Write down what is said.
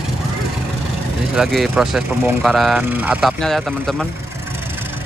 Ini lagi proses pembongkaran atapnya ya teman-teman.